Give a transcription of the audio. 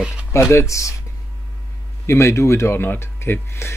But that's, you may do it or not. Okay.